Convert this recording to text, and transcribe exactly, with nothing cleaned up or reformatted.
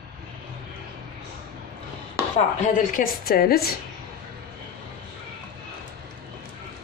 فهذا الكاس الثالث.